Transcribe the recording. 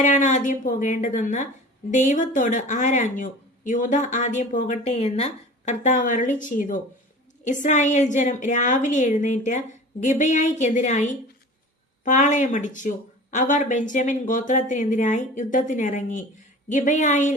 ആരാണ് ആദ്യം പോകേണ്ടതെന്ന് ദൈവത്തോട് ആരാഞ്ഞു. യൂദ ആദ്യം പോകട്ടെ എന്ന് കർത്താവ് അരുളി ചെയ്തു. ഇസ്രായേൽ ജനം രാവിലെ എഴുന്നേറ്റ് ഗിബെയയ്ക്കെതിരായി പാളയമടിച്ചു. അവർ ബെഞ്ചമിൻ ഗോത്രത്തിനെതിരായി യുദ്ധത്തിനിറങ്ങി. ഗിബെയയിൽ